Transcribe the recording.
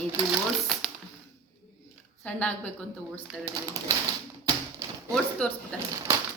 ಇದು ಓಟ್ಸ್, ಸಣ್ಣ ಆಗಬೇಕು ಅಂತ ಓಟ್ಸ್ ತಗೊಂಡಿದ್ದೀನಿ. ಓಟ್ಸ್ ತೋರಿಸ್ಬಿಟ್ಟೆ.